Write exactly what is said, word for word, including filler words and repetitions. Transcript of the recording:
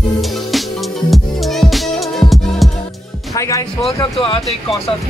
Hi guys! Welcome to Atoy Cosa.